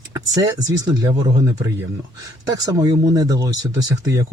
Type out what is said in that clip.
Це, звісно, для ворога неприємно. Так само йому не вдалося досягти.